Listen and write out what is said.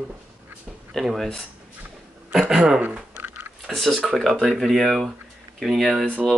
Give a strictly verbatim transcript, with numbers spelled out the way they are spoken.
Anyways, it's just a quick update video, giving you guys a little